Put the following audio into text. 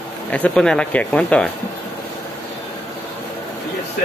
Essa panela aqui é quanto, ó?